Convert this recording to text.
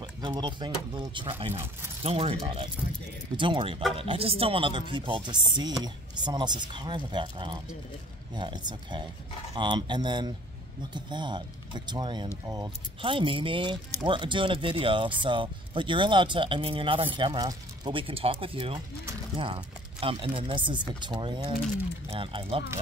The little thing, the little truck. I know. Don't worry about it. But don't worry about it. I just don't want other people to see someone else's car in the background. Yeah, it's okay. And then look at that. Victorian old. Hi, Mimi. We're doing a video, so, but you're allowed to, I mean, you're not on camera, but we can talk with you. Yeah. And then this is Victorian, and I love this.